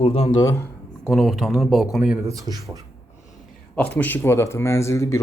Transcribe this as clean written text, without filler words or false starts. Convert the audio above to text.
Buradan da qonaq otağından balkona yenə də çıxış var. 62 kvadratlıq mənzildir, bir.